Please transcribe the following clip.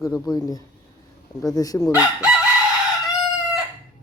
করে বই নিয়ে আমরা দেশি মুরগ।